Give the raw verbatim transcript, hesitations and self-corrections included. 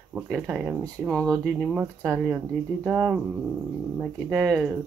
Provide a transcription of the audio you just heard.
მოკლედ აი ამისი მოლოდინი მაქვს ძალიან დიდი და მე კიდე.